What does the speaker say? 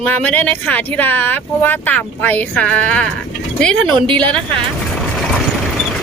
มาไม่ได้นะคะที่รัก เพราะว่าตามไปค่ะ นี่ถนนดีแล้วนะคะ